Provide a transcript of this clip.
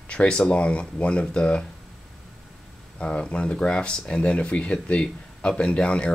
Trace along one of the graphs, and then if we hit the up and down arrow.